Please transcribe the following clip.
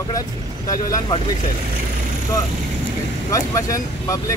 रोखडेच ताजे वयल्यान हॉटमिक्स येयलें. सो कशे भाशेन पब्लीक.